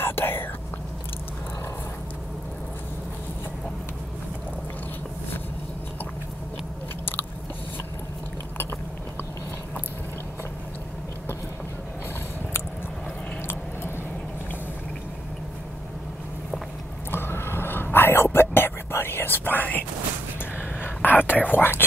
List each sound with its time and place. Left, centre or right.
0.0 s whispering: left
17.1 s whispering: left
20.5 s gasp: left
21.4 s whispering: left